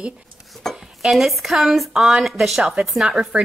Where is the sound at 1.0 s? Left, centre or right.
Centre.